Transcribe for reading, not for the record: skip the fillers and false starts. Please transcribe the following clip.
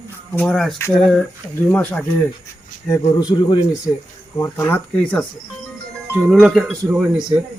আমার আজকে 2 মাস আগে গরু চুরি করে নিছে। আমার থানাত কেস আছে, ট্রেনগুলোকে চুরি করে নিছে।